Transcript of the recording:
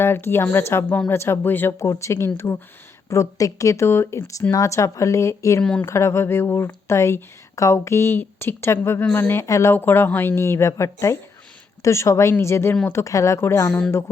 আর কি আমরা চাপবো আমরা চাপবো এসব করছে, কিন্তু প্রত্যেককে তো না চাপালে এর মন খারাপ হবে ওর, তাই কাউকেই ঠিকঠাকভাবে মানে অ্যালাউ করা হয়নি এই ব্যাপারটায়। তো সবাই নিজেদের মতো খেলা করে আনন্দ।